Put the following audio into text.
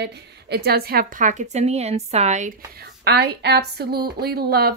It does have pockets in the inside. I absolutely love